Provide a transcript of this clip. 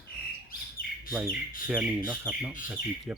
ไว้แค่นี้เนาะครับเนาะ ก็สิเก็บ